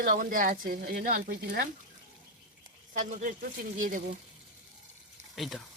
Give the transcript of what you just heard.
লবণ দেওয়া আছে, ওই জন্য অল্পই দিলাম। স্বাদ মতো একটু চিনি দিয়ে দেবো। এইটা।